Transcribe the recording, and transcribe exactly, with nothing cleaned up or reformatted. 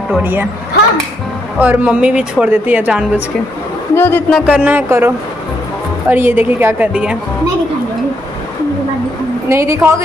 तोड़ी है। हाँ। और मम्मी भी छोड़ देती है जानबूझ के। जो जितना करना है करो। और ये देखिए क्या कर रही है। नहीं दिखाएंगे, नहीं दिखाओगे।